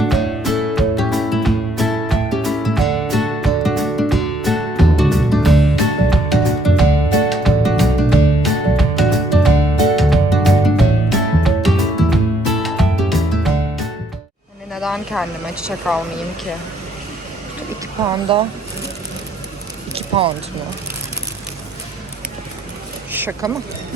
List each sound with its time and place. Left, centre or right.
0.0 s music: centre
14.8 s vehicle: centre
15.9 s speech: centre
18.3 s speech: centre
23.1 s a sound: centre